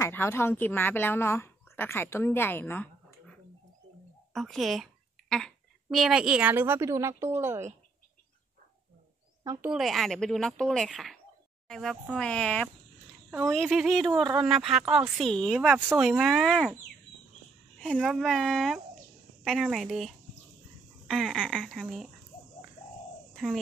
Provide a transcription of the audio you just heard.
ขายเท้าทองกีบม้าไปแล้วเนาะแต่ขายต้นใหญ่เนาะ โอเค อ่ะ มีอะไรอีกอ่ะ หรือว่าไปดูนอกตู้เลย นอกตู้เลยอ่ะ เดี๋ยวไปดูนอกตู้เลยค่ะ ไปแวบๆโอ้ยพี่ๆดูรณพักออกสีแบบสวยมาก เห็นแวบๆไปทางไหนดี ทางนี้ ทางนี้